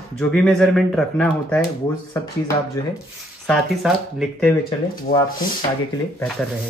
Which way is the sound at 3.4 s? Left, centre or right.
Centre.